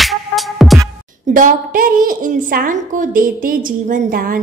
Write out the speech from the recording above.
Doctor ही इंसान को देते जीवन दान।